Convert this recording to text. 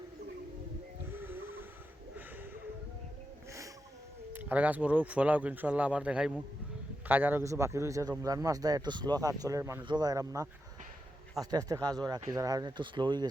আর গাছ বড় হোক, ফল হোক, ইনশাল্লাহ আবার দেখাইমু। কাজ আরও কিছু বাকি রইছে। রমজান মাস দেয় একটু স্লো কাজ চলে, মানুষও পাইরাম না, আস্তে আস্তে কাজ হয় রাখি, যার কারণে একটু স্লো হয়ে গেছে।